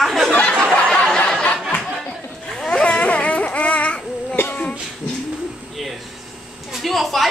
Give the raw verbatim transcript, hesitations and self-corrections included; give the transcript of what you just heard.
Yes. You on fire?